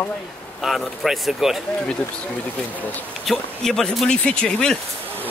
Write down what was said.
Ah, no, the prices are good. Give me the green, please. Yeah, but will he fit you? He will.